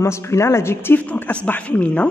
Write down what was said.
Masculin l'adjectif, donc أصبح féminin.